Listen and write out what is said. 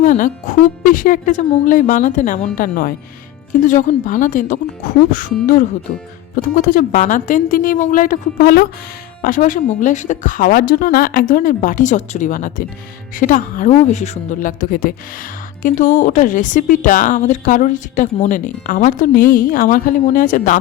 না খুব বেশি একটা যে মোগলাই বানাতেন এমনটা নয়, কিন্তু যখন বানাতেন তখন খুব সুন্দর হতো। প্রথম কথা যে বানাতেন তিনি মোগলাইটা খুব ভালো, পাশাপাশি মোগলাইয়ের সাথে খাওয়ার জন্য না এক ধরনের বাটি চচ্চড়ি বানাতেন, সেটা আরও বেশি সুন্দর লাগতো খেতে। কিন্তু ওটার রেসিপিটা আমাদের কারোরই ঠিকঠাক মনে নেই, আমার তো নেই, আমার খালি মনে আছে।